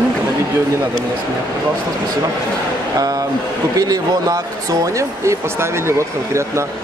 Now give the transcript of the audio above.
На видео не надо меня снимать, пожалуйста, спасибо. Купили его на аукционе и поставили вот конкретно.